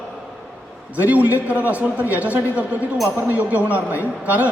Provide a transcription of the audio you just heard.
जरी उल्लेख करत असेल तर याच्यासाठी करतो की तो वापरणे योग्य होणार नाही, कारण.